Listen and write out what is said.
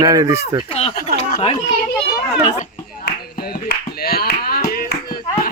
नाही दिसतात.